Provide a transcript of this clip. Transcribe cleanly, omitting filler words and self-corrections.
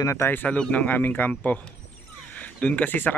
Na tayo sa loob ng aming kampo. Doon kasi sa